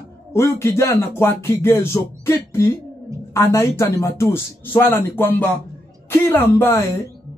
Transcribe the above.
Huyu kijana kwa kigezo kipi anaita ni matusi? Swala ni kwamba kila ambaye